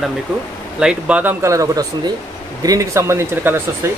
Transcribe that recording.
మీకు లైట్ బాదాం కలర్ ఒకటి వస్తుంది, గ్రీన్ కి సంబంధించిన కలర్స్ వస్తాయి.